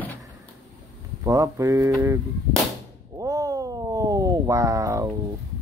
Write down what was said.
Popping. Oh, wow.